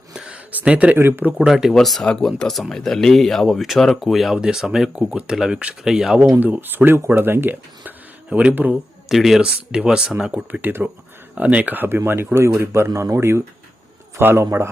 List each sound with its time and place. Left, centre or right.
0.1 s a sound: centre
0.5 s speech: centre
0.9 s speech: right
1.4 s speech: centre
6.4 s speech: right
8.3 s speech: centre
9.0 s speech: centre; by 10.8 s right
11.3 s speech: centre